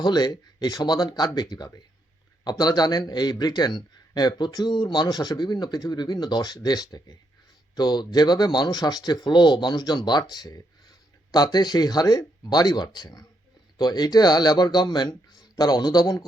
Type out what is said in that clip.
তাহলে এই সমাধান কাটবে কিভাবে? আপনারা জানেন এই ব্রিটেন প্রচুর মানুষ আসে বিভিন্ন পৃথিবীর বিভিন্ন দেশ থেকে। তো যেভাবে মানুষ আসছে, ফ্লো মানুষজন বাড়ছে, তাতে সেই হারে বাড়ি বাড়ছে না। তো এইটা লেবার গভর্নমেন্ট তারা অনুধাবন।